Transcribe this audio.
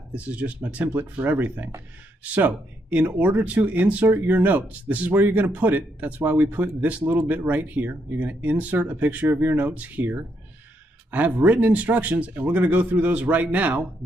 This is just my template for everything. So in order to insert your notes, this is where you're going to put it. That's why we put this little bit right here. You're going to insert a picture of your notes here. I have written instructions, and we're going to go through those right now.